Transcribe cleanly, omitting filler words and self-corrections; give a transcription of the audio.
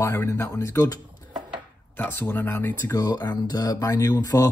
Wiring in that one is good. That's the one I now need to go and buy a new one for.